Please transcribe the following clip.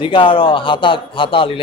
ဒီကတော့ဟာတာလေး။